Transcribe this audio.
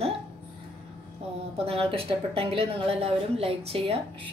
അപ്പോൾ നിങ്ങൾക്ക് ഇഷ്ടപ്പെട്ടെങ്കിൽ നിങ്ങളെല്ലാവരും ലൈക്ക് ചെയ്യുക.